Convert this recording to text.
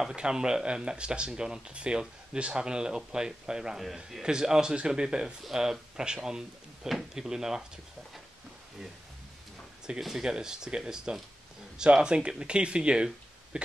A camera next lesson going onto the field and just having a little play around. Because also there's going to be a bit of pressure on people who know After Effects to get this done. So I think the key for you,